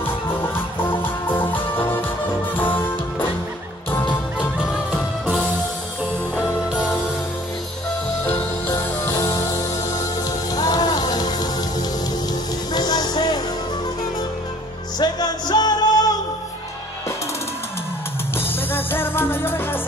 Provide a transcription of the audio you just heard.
Me cansé. ¡Se cansaron! Me cansé, hermano, yo me cansé.